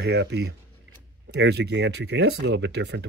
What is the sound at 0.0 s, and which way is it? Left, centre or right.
Speech, right.